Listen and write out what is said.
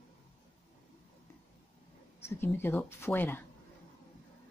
Aquí me quedó fuera.